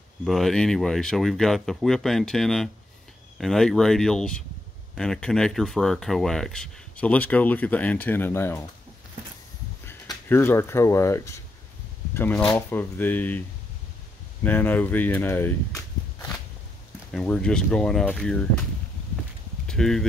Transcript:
But anyway, so we've got the whip antenna and 8 radials and a connector for our coax. So let's go look at the antenna now. Here's our coax coming off of the NanoVNA, and we're just going out here to